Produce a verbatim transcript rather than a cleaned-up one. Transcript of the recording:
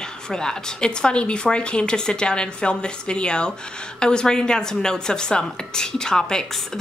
for that. It's funny, before I came to sit down and film this video, I was writing down some notes of some tea topics.